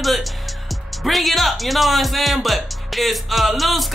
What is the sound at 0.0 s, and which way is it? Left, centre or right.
Music, centre.